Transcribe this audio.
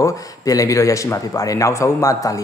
ပြန်လည်ပြီးတော့ရရှိမှာဖြစ်ပါတယ်။နောက်ဆုံးမှတလ